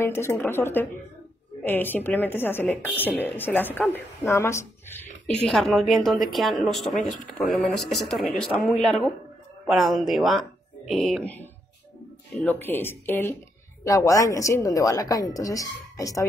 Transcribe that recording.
Es un resorte, simplemente se le hace cambio, nada más. Y fijarnos bien dónde quedan los tornillos, porque por lo menos ese tornillo está muy largo para donde va lo que es la guadaña, ¿sí? Donde va la caña. Entonces ahí está.